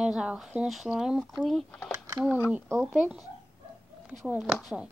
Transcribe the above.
There's our finished slime McQueen. And when we open, here's what it looks like.